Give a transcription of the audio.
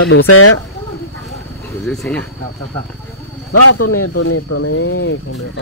Đổ xe á. Đó, tôi này, không được.